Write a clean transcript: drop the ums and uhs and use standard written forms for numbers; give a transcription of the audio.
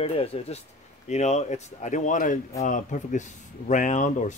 It is. It just, you know, it's, I didn't want to perfectly round or